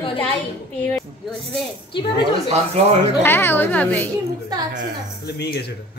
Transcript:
হ্যাঁ, ওইভাবেই। তাহলে মেয়ে গেছে এটা।